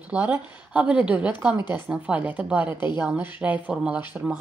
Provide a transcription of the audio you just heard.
Habelə Dövlət Komitəsinin fəaliyyəti barədə yanlış rəy formalaşdırmağa.